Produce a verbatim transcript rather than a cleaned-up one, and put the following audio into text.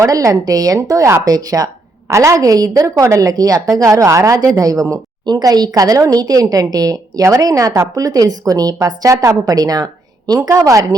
కోడళ్ళంటే ఎంతో ఆపేక్ష. అలాగే ఇద్దరు కోడళ్ళకి అత్తగారు ఆరాధ్య దైవము. ఇంకా ఈ కథలో నీతి ఏంటంటే, ఎవరైనా తప్పులు తెలుసుకుని పశ్చాత్తాపపడినా ఇంకా వారిని.